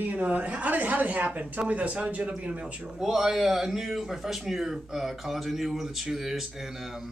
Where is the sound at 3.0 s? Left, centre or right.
Centre.